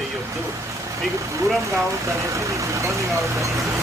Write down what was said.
చేయొద్దు. మీకు దూరం కావద్దు అనేసి, మీకు ఇబ్బంది కావద్దు అనేసి.